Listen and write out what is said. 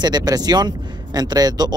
Depresión entre